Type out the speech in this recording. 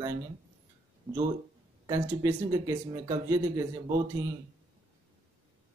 बताएंगे जो कॉन्स्टिपेशन के केस में, कब्जियत के केस में बहुत ही।